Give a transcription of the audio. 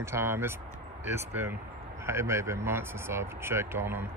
Time. It may have been months since I've checked on them.